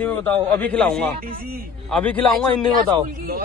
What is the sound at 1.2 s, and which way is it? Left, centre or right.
Speech, right.